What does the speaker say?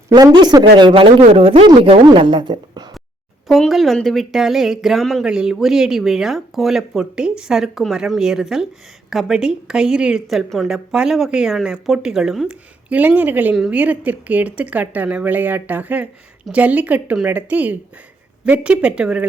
நந்தீஸ்வரரை வணங்கி வருவது மிகவும் நல்லது. பொங்கல் வந்துவிட்டாலே கிராமங்களில் உரியடி விழா, கோலப்போட்டி, சறுக்கு மரம் ஏறுதல், கபடி, கயிறு இழுத்தல் போன்ற பல வகையான போட்டிகளும் இளைஞர்களின் வீரத்திற்கு எடுத்துக்காட்டான விளையாட்டாக ஜல்லிக்கட்டும் நடத்தி வெற்றி பெற்றவர்கள்.